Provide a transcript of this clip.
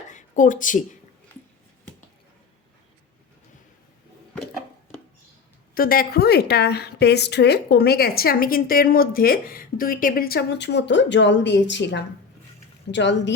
করছি। তো দেখো এটা পেস্ট হয়ে কমে গেছে। আমি কিন্তু এর মধ্যে 2 টেবিল চামচ মতো জল দিয়েছিলাম। জল দিয়ে।